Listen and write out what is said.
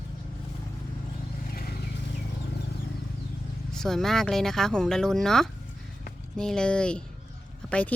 สวยมากเลยนะคะ หงส์ดรุณเนาะ นี่เลย เอาไปที่